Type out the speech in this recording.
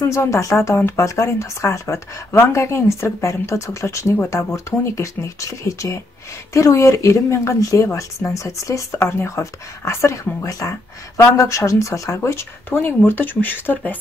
1970-ад онд Болгарын тусгай албад Вангагийн эсрэг баримтууд цуглуулж нэг удаа бүр түүний гэрт нэгжлэг хийжээ. Тэр үеэр 90 мянган лев олдсон нь социалист орны хувьд асар их мөнгө байлаа. Вангаг шоронд суулгаагүй ч түүнийг мөрдөж мөшгөсөөр байсан.